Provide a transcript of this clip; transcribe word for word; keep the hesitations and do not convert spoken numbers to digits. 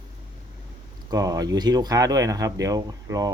ก็อยู่ที่ลูกค้าด้วยนะครับ เดี๋ยวรอ